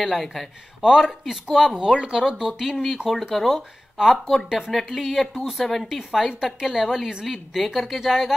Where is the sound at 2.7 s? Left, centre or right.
Centre.